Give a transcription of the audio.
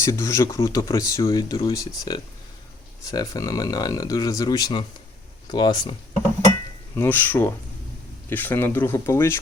Дуже круто працюють, друзі. Це феноменально, дуже зручно, класно. Ну що, пішли на другу поличку.